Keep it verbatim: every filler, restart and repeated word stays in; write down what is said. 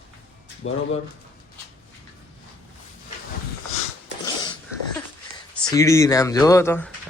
બરોબર. સીડી ને આમ જોવો તો.